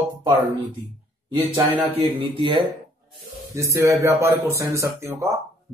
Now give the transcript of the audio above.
Perl नीति, ये China की एक नीति है जिससे वह व्यापारिक और सैन्य शक्तियों का।